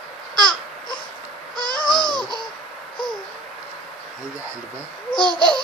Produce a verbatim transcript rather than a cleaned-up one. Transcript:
هيا حلوة.